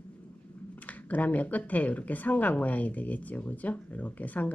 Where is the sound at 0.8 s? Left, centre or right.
Left.